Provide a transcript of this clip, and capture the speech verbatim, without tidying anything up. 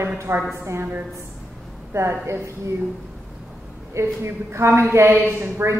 Retardant standards, that if you if you become engaged and bring